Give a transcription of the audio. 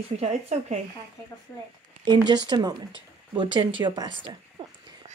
Sweetheart, it's okay. Can I take off the lid? In just a moment. We'll tend to your pasta.